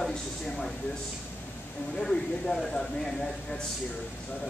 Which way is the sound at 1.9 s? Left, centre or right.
Centre.